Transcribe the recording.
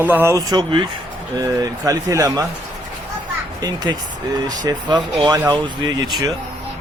Vallahi havuz çok büyük. Kaliteli ama. Intex şeffaf oval havuz diye geçiyor.